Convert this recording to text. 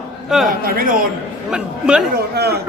เออ ต่อยไม่โดน มันเหมือน ไม่โดนเออ